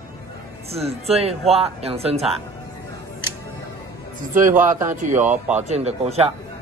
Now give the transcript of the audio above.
紫锥花养生茶。紫锥花它具有保健的功效。